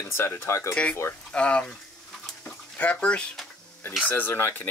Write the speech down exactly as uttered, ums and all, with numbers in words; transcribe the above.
Inside a taco Okay. before. Um, peppers. And he says they're not Canadian.